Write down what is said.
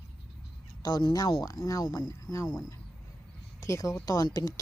ตอนเง่าอะเง่ามัน ที่เขาตอนเป็น